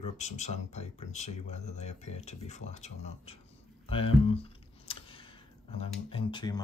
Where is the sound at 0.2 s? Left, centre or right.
Left.